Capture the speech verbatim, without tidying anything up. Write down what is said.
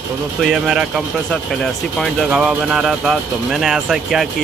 तो दोस्तों ये मेरा कंप्रेसर पहले अस्सी पॉइंट तक हवा बना रहा था, तो मैंने ऐसा क्या किया।